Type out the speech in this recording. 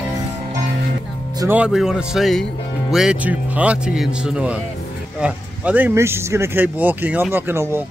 Tonight we want to see where to party in Sanur. I think Mish is going to keep walking. I'm not going to walk.